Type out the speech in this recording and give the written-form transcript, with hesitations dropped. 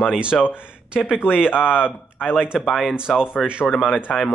Money. So typically, I like to buy and sell for a short amount of time.